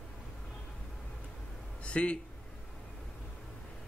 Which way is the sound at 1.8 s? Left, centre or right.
Left.